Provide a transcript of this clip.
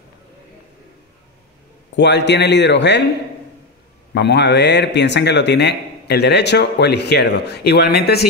¿Cuál tiene el hidrogel? Vamos a ver, piensan que lo tiene el derecho o el izquierdo. Igualmente, si